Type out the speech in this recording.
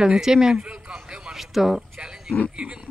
Теме, что